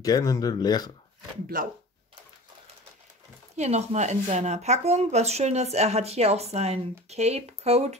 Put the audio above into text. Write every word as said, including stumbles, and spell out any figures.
Gähnende Leere. Blau. Hier nochmal in seiner Packung. Was schön ist, er hat hier auch sein Cape, Coat.